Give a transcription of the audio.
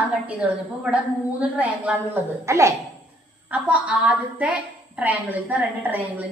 Cut ചെയ്ത് കളഞ്ഞപ്പോ ഇവിടെ മൂന്ന് ട്രയാങ്കിളാണ് ഉള്ളത് അല്ലേ? അപ്പൊ ആദ്യത്തെ ട്രയാങ്കിളിലത്തെ രണ്ട് ട്രയാങ്കിളിന്റെ